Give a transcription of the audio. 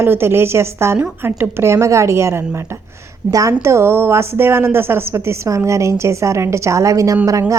తెలియచేస్తాను అంటూ ప్రేమగా అడిగారనమాట. దాంతో వాసుదేవానంద సరస్వతి స్వామి గారు ఏం చేశారంటే చాలా వినమ్రంగా.